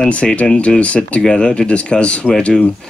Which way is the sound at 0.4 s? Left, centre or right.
Left.